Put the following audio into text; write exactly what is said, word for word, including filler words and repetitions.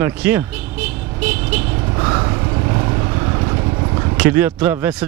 Aqui, que ele atravessa.